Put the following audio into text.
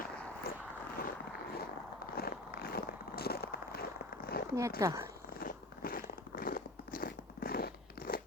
เนี่ยจ้ะ